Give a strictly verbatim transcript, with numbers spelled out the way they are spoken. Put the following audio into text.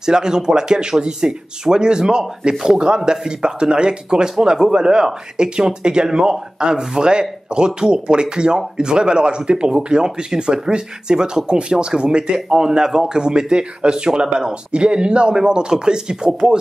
C'est la raison pour laquelle choisissez soigneusement les programmes d'affiliés partenariat qui correspondent à vos valeurs et qui ont également un vrai retour pour les clients, une vraie valeur ajoutée pour vos clients, puisqu'une fois de plus, c'est votre confiance que vous mettez en avant, que vous mettez sur la balance. Il y a énormément d'entreprises qui proposent